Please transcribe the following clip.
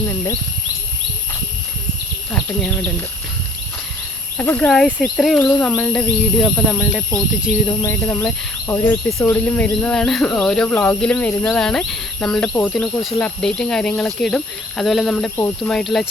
ഉണ്ട്. അപ്പം ഞാൻ ഇവിടെ ഉണ്ട്. അപ്പോൾ ഗായ്സ്, ഇത്രയേ ഉള്ളൂ നമ്മളുടെ വീഡിയോ. അപ്പോൾ നമ്മളുടെ പോത്ത് ജീവിതവുമായിട്ട് നമ്മൾ ഓരോ എപ്പിസോഡിലും വരുന്നതാണ്, ഓരോ വ്ളോഗിലും വരുന്നതാണ്. നമ്മളുടെ പോത്തിനെ കുറിച്ചുള്ള അപ്ഡേറ്റും കാര്യങ്ങളൊക്കെ ഇടും. അതുപോലെ നമ്മുടെ പോത്തുമായിട്ടുള്ള